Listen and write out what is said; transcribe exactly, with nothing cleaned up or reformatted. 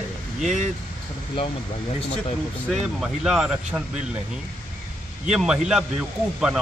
ये निश्चित रूप से महिला आरक्षण बिल नहीं, ये महिला बेवकूफ बना।